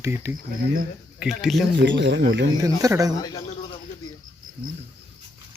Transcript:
കിട്ടിയിട്ട് പിന്നെ കിട്ടില്ല. ഇറങ്ങൂല. ഇതെന്തരടാ ഇത്?